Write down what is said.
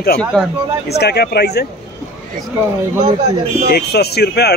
Chicken. इसका क्या price है? इसका 180. 180 रुपये.